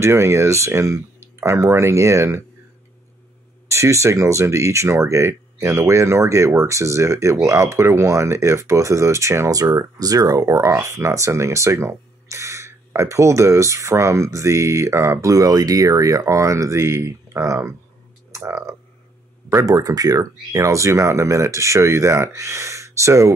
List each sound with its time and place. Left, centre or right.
0.0 s speech: right
3.6 s speech: right
9.6 s speech: right
15.3 s speech: right
19.5 s speech: right